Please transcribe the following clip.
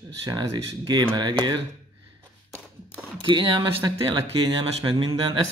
Ez is gamer egér. Kényelmesnek tényleg kényelmes, meg minden.